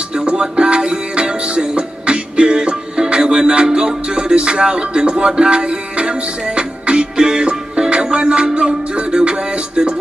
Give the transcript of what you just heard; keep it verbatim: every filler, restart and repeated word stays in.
And what I hear them say. And when I go to the south, and what I hear them say. And when I go to the west, and